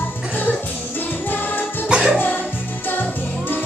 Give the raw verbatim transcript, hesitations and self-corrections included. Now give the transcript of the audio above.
Go in and out the window. Go in.